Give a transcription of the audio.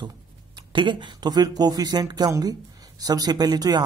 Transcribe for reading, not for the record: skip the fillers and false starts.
ठीक है, तो फिर कोफिशिएंट क्या होंगे, सबसे पहले तो यहाँ।